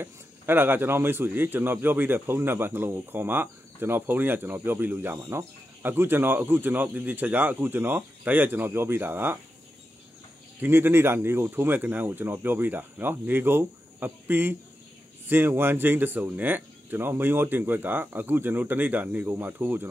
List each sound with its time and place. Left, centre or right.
0.0 s a man's voice: right
10.6 s speech: right